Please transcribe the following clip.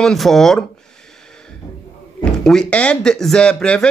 Form. We add the prefix.